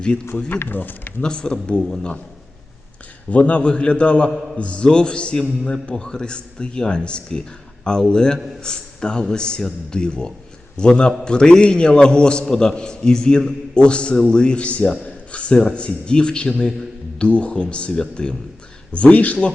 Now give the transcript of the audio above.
Відповідно, нафарбована. Вона виглядала зовсім не по-християнськи, але сталося диво. Вона прийняла Господа, і Він оселився в серці дівчини Духом Святим. Вийшло.